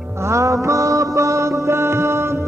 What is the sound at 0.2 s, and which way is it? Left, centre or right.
Music, right.